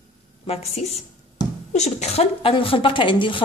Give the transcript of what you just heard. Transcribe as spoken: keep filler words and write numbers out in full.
ماكسيس، وجبت الخل. أنا الخل باقي عندي الخل.